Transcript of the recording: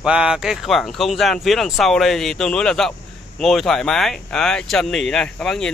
Và cái khoảng không gian phía đằng sau đây thì tương đối là rộng, ngồi thoải mái. Đấy, trần nỉ này, các bác nhìn.